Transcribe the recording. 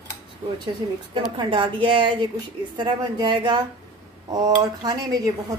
इसको अच्छे से मिक्स कर मक्खन डाल दिया है। ये कुछ इस तरह बन जाएगा और खाने में ये बहुत।